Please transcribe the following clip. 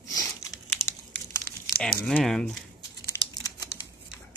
And then